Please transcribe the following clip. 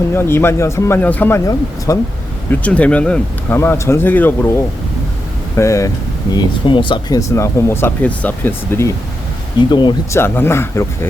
년, 2만 년, 3만 년, 4만 년 전 요쯤 되면은 아마 전 세계적으로 이 호모 사피엔스나 호모 사피엔스 사피엔스들이 이동을 했지 않았나 이렇게.